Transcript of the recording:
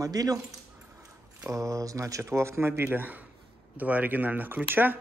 Автомобилю. Значит, у автомобиля два оригинальных ключа.